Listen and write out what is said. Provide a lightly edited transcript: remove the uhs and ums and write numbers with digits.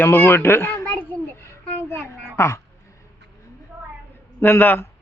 നമ്മൾ പോയിട്ട് ആ ഇതെന്താ?